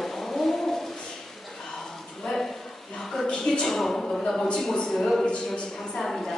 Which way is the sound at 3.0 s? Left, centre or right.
Centre.